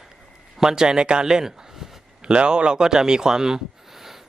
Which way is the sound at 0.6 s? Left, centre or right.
Centre.